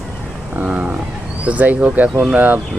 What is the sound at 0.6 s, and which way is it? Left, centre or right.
Wild animals, right.